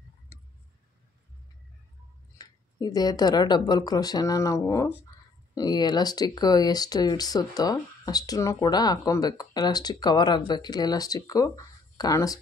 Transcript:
ಇದೇ ಥರ ಡಬಲ್ ಕ್ರೋಶನ ನಾವು ಈ ಎಲಾಸ್ಟಿಕ್ ಎಷ್ಟು ಇಡಿಸುತ್ತೋ ಅಷ್ಟನ್ನು ಕೂಡ ಹಾಕ್ಕೊಬೇಕು. ಎಲಾಸ್ಟಿಕ್ ಕವರ್ ಆಗಬೇಕು, ಇಲ್ಲಿ ಎಲಾಸ್ಟಿಕ್ಕು.